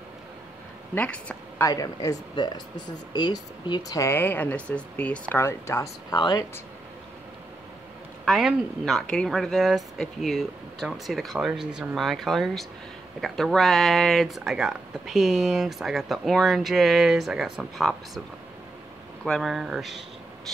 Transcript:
Next item is this. This is Ace Beauté, and this is the Scarlet Dust palette. I am not getting rid of this. If you don't see the colors, these are my colors. I got the reds, I got the pinks, I got the oranges, I got some pops of glimmer or